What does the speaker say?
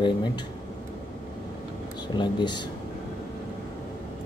Arrangement. So like this.